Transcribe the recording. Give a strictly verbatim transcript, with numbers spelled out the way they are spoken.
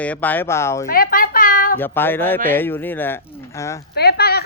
ป๋ไปเปล่า ไปไปเปล่า อย่าไปเลยเป๋อยู่นี่แหละฮะ เป๊ไปกับ